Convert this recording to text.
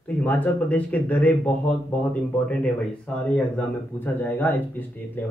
तो हिमाचल प्रदेश के दर्रे बहुत बहुत इंपॉर्टेंट है भाई, सारे एग्जाम में पूछा जाएगा HP state level.